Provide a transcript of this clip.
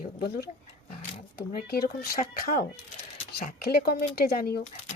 হোক বন্ধুরা, আর তোমরা কি এরকম শাক খাও? শাক খেলে কমেন্টে জানিও।